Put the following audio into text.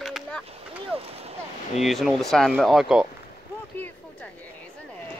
You're using all the sand that I got. What a beautiful day it is, isn't it?